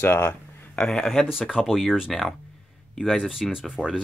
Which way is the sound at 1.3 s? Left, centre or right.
Centre.